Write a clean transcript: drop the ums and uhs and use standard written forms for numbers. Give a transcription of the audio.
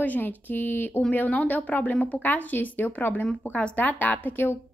Gente, que o meu não deu problema por causa disso, deu problema por causa da data que eu